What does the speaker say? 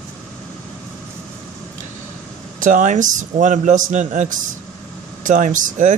Times 1 plus ln x times.